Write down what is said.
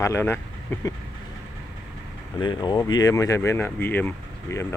พัดแล้วนะ อันนี้โอ้ BM ไม่ใช่เบนซ์นะ BM BMW.